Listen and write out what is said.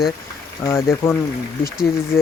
দেখুন বৃষ্টির যে।